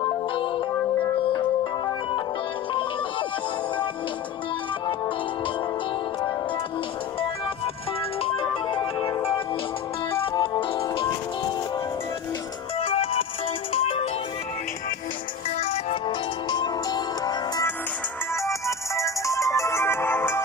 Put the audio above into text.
(no speech)